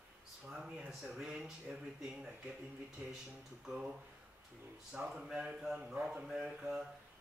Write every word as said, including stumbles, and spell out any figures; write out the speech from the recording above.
Swami has arranged everything. I get invitation to go to South America, North America.